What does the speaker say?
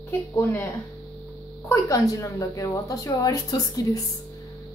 結構ね、濃い感じなんだけど、私は割と好きです。